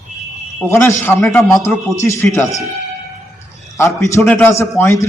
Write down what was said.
ওখানে সামনেটা মাত্র 25 ফিট আছে আর পিছনেটা আছে 35।